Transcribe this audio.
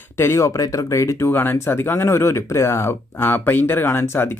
Tele operator grade 2 കാണാൻ സാധിക്കും. അങ്ങനെ ഓരോ പെയിൻറ്റർ കാണാൻ സാധിക്കും.